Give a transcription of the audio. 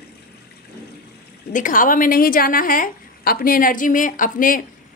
दिखावा में नहीं जाना है, अपने एनर्जी में, अपने।